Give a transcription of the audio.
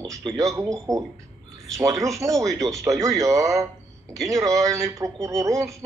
Что я глухой. Смотрю, снова идет, стою я, генеральный прокурор, он.